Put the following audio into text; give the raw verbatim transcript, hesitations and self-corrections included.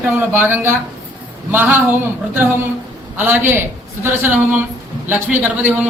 కార్యక్రమంలో భాగంగా మహాహోమం, రుద్రహోమం, అలాగే సుదర్శన హోమం, లక్ష్మీ గణపతి హోమం.